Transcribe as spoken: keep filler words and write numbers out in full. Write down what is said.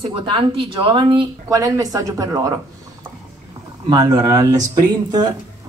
Seguo tanti giovani, qual è il messaggio per loro? Ma allora, il sprint.